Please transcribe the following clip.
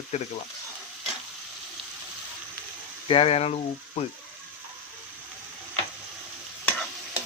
எடுக்கலாம். தேவையான அளவு உப்பு.